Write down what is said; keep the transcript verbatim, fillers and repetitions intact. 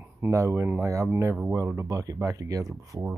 knowing, like I've never welded a bucket back together before.